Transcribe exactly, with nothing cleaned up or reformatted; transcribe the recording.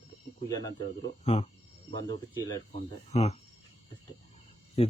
ಕುಯ್ಯನ ಅಂತ ಹೇಳಿದ್ರು. ಹಾಂ. ಬಂದ್ಬಿಟ್ಟು ಚೀಲ ಇಟ್ಕೊಂಡೆ. ಹಾಂ. ಅಷ್ಟೇ.